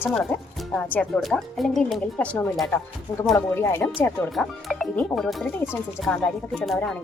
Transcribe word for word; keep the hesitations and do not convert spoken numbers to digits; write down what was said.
പച്ചമുളക് ചേർത്ത് കൊടുക്കാം. അല്ലെങ്കിൽ ഇല്ലെങ്കിൽ പ്രശ്നമൊന്നുമില്ല കേട്ടോ. നിങ്ങൾക്ക് മുളക് പൊടി ആയാലും ചേർത്ത് കൊടുക്കാം. ഇനി ഓരോരുത്തരുടെ ടേസ്റ്റ് അനുസരിച്ച് കാന്താരിയൊക്കെ കിട്ടുന്നവരാണെങ്കിൽ.